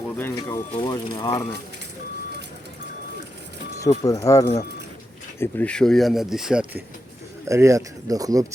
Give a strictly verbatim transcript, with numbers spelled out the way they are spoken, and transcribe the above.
Холодильника охолоджене, гарне. Супер гарно. І прийшов я на десятий ряд до хлопців.